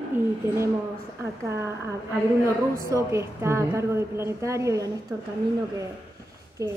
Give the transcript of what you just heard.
Y tenemos acá a Bruno Russo, que está a cargo del planetario, y a Néstor Camino, que